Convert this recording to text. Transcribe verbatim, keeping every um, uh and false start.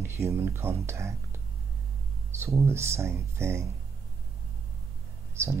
Human contact. It's all the same thing. It's a